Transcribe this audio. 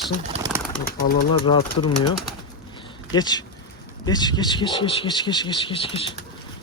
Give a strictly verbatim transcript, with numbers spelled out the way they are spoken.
Bu alalar rahat durmuyor. Geç. Geç geç geç geç geç geç geç geç geç.